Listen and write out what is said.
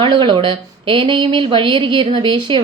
ആളുകളോട് ഏനയീമിൽ വഴിയരികെയിരുന്ന വേശ്യ.